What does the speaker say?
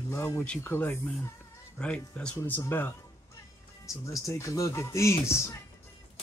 Love what you collect, man. Right? That's what it's about. So let's take a look at these.